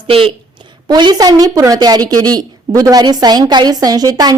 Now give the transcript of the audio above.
पोलिसांनी पूर्ण तयारी केली. बुधवारी सायंकाळी संशयितांनी.